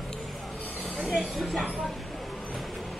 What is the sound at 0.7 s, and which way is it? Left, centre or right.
Speech, centre.